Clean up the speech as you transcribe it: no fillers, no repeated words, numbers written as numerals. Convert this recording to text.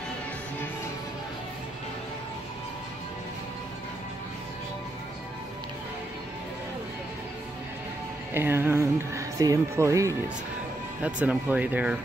And the employees. That's an employee there.